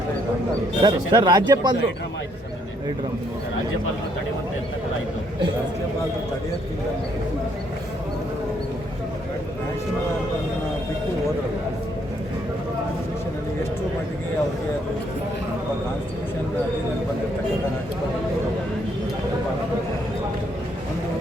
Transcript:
Sir, ರಾಜ್ಯಪಾಲರು drama ಆಯಿತು sir ನಿನ್ನೆ. ರಾಜ್ಯಪಾಲರು ತಡೆಯುವಂತ ಯತ್ನ ಕೂಡ ಆಯಿತು. ರಾಜ್ಯಪಾಲರು ತಡೆಯೋದ್ಕಿಂತ ಮೊದಲು ನ್ಯಾಷನಲ್ ಆಂಥಮ್ನ ಬಿಟ್ಟು ಹೋದ್ರಲ್ಲ, ಕಾನ್ಸ್ಟಿಟ್ಯೂಷನಲ್ಲಿ ಎಷ್ಟು ಮಟ್ಟಿಗೆ ಅವ್ರಿಗೆ ಅದು ಕಾನ್ಸ್ಟಿಟ್ಯೂಷನ್ ಅಧೀನಲ್ಲಿ ಬಂದಿರತಕ್ಕಂಥ ರಾಜ್ಯಪಾಲರು ಒಂದು.